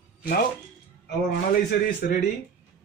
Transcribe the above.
Now our analyzer is ready.